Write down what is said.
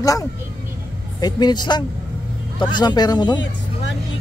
Lang. 8 minutes lang. Tapos na ang pera mo doon.